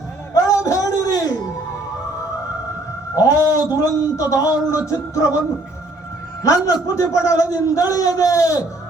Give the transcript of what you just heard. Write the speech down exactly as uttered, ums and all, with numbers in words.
ಅಳಬೇಡಿರಿ. ಆ ದುರಂತ ದಾರುಣ ಚಿತ್ರವನ್ನು ನನ್ನ ಸ್ಮೃತಿ ಪಟಲದಿಂದಳೆಯದೆ.